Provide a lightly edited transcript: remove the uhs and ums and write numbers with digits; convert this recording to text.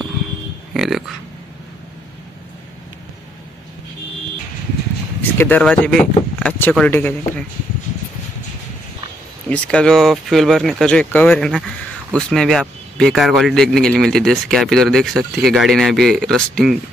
ये देखो, इसके दरवाजे भी अच्छे क्वालिटी के दिख रहे हैं। इसका जो फ्यूल भरने का जो एक कवर है ना, उसमें भी आप बेकार क्वालिटी देखने के लिए मिलती है। जैसे कि आप इधर देख सकते हैं कि गाड़ी ने अभी रस्टिंग।